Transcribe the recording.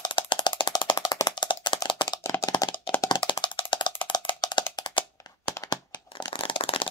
(no speech)